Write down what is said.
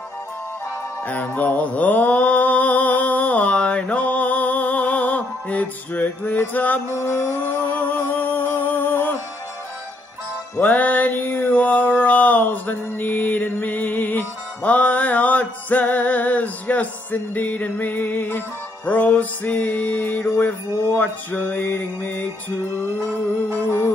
And although I know it's strictly taboo, when you arouse the need in me, my heart says yes indeed in me. Proceed with what you're leading me to.